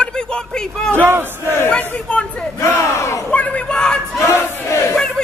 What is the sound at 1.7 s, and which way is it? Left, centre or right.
Crowd, centre.